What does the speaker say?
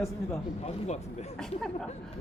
했습니다. 좀 봐준 것 같은데.